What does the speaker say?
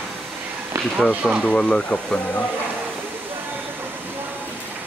Bir taraftan duvarlar kaplanıyor.